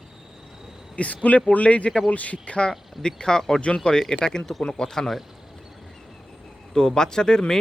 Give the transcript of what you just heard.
স্কুলে পড়লেই যে কেবল শিক্ষা দীক্ষা অর্জন করে এটা কিন্তু কোনো কথা নয়। তো বাচ্চাদের।